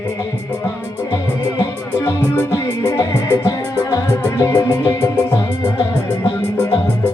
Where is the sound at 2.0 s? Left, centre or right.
Left.